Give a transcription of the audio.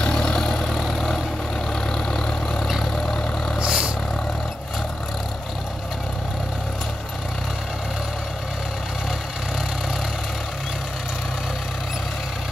(no speech)